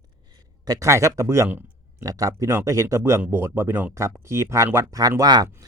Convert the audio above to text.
คล้ายๆครับกระเบื้องนะครับพี่น้องก็เห็นกระเบื้องโบสถ์บ่พี่น้องครับขี่ผ่านวัดผ่านว่า